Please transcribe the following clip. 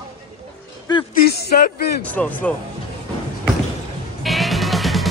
57! Slow, slow.